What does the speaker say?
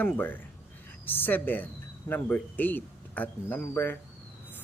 Number 7, number 8, at number